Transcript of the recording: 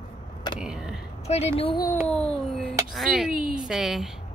Yeah. For the new horse series. Say.